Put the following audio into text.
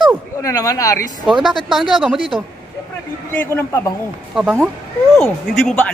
Ikaw na naman, Aris. Oh, eh, bakit ba? Ang ginagawa mo dito? Siyempre, bibili ko ng pabango. Pabango? Oo, hindi mo ba